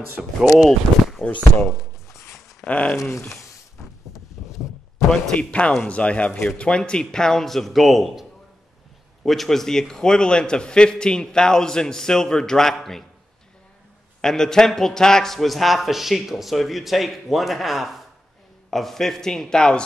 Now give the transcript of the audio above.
Of gold or so. And 20 pounds I have here, 20 pounds of gold, which was the equivalent of 15,000 silver drachmae. And the temple tax was half a shekel. So if you take one half of 15,000,